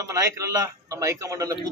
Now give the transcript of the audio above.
ನಮ್ಮ ನಾಯಕರೆಲ್ಲ ನಮ್ಮ ಹೈಕಮಾಂಡ್ ಎಲ್ಲ.